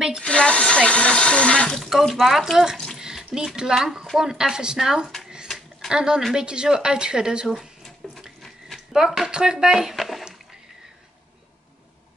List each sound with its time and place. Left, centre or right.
0.2 s speech: left
2.1 s speech: centre
3.0 s a sound: centre
3.7 s speech: centre
8.0 s water: centre
8.4 s a sound: centre
8.9 s speech: centre
9.3 s speech: centre
9.9 s a sound: centre